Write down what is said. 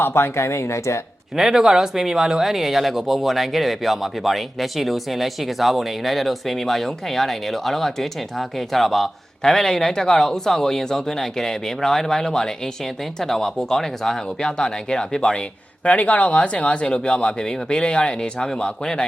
အပိုင်ကင်မဲ့ United တို့ကတော့စပိန်မြေမှာလိုအပ်နေတဲ့ရလဒ်ကိုပုံဖော်နိုင်ခဲ့တယ်ပဲပြောရမှာဖြစ်ပါတယ်။လက်ရှိလူစင်လက်ရှိကစားပုံနဲ့ United တို့စပိန်မြေမှာရုန်းကန်ရနိုင်တယ်လို့အားလုံးကတွေးထင်ထားခဲ့ကြတာပါ။ဒါပေမဲ့လည်း United ကတော့ဥဆောင်ကိုအရင်ဆုံးသွင်းနိုင်ခဲ့တဲ့အပြင်ပထမပိုင်းတစ်ပိုင်းလုံးမှာလည်းအိမ်ရှင်အသင်းထက်တောင်မှပိုကောင်းတဲ့ကစားဟန်ကိုပြသနိုင်ခဲ့တာဖြစ်ပါတယ်။ပနာတီကတော့50-50လို့ပြောရမှာဖြစ်ပြီးမပေးလဲရတဲ့အနေအထားမျိုးမှာကွင်းလယ်တိုင်